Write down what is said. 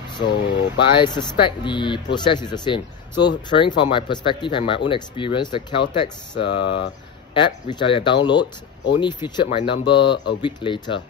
So, but I suspect the process is the same. So sharing from my perspective and my own experience, the Caltex app, which I download, only featured my number a week later.